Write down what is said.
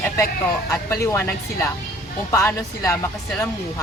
Epekto at paliwanag sila kung paano sila makasalamuha.